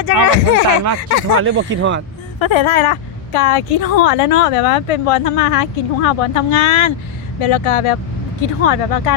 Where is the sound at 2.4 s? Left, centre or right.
Left.